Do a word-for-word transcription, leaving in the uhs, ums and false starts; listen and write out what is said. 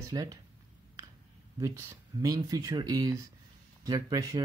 Bracelet, which main feature is blood pressure.